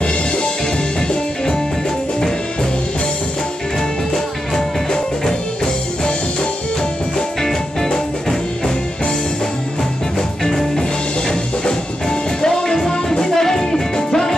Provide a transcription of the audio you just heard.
Donnez-moi un guitariste.